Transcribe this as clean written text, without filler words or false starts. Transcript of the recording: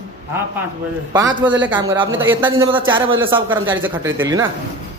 हाँ, 5 बजे। 5 बजे ले काम करे अपने। तो इतना दिन से मतलब 4 बजे सब कर्मचारी से खटैत रही ना।